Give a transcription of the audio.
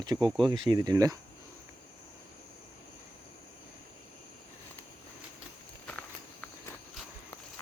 കുറച്ച് കൊക്കോ കൃഷി ചെയ്തിട്ടുണ്ട്.